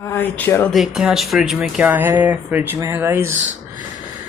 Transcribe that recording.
चलो देखते हैं आज फ्रिज में क्या है। फ्रिज में है गाइस।